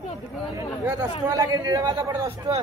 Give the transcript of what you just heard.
10 ଟଙ୍କା ଲାଗେ ନୀଳମାଧବ, 10 ଟଙ୍କା।